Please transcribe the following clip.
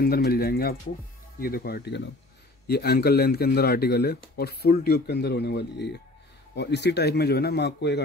अंदर मिल जाएंगे आपको। ये देखो आर्टिकल आप, ये एंकल लेंथ के अंदर आर्टिकल है और फुल ट्यूब के अंदर होने वाली है ये। और इसी टाइप में जो है ना मैं आपको एक।